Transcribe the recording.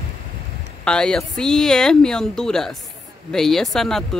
Ay, así es mi Honduras. Belleza natural.